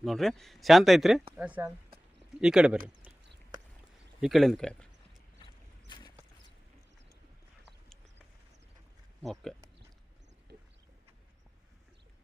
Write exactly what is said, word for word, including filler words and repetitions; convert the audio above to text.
ನೋಡಿರಿ, ಶಾಂತ ಐತ್ರಿ. ಈ ಕಡೆ ಬರ್ರಿ, ಈ ಕಡೆಯಿಂದ ಕೈ ಹಾಕ್ರಿ. ಓಕೆ.